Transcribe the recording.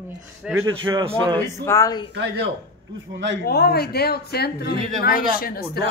Vidjet ću ja sa... Mogli zvali. Taj deo, tu smo najviše. Ovaj deo centralni najviše nastradao.